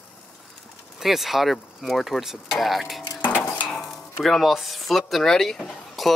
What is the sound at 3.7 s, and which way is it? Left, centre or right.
Stir, centre.